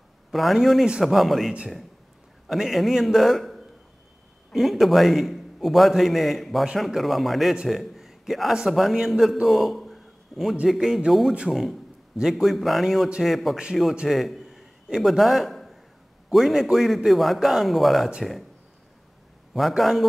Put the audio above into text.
પ્રાણીઓની સભા મળી છે અને એની અંદર ઊંટભાઈ ઊભા થઈને ભાષણ કરવા માંડે છે કે આ સભાની અંદર તો હું જે કંઈ જોઉં છું, જે કોઈ પ્રાણીઓ છે, પક્ષીઓ છે, એ બધા કોઈને કોઈ રીતે વાંકા અંગવાળા છે. વાંકા અંગ.